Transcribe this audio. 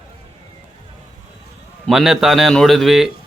ಮೊನ್ನೆ ತಾನೇ ನೋಡಿದ್ವಿ.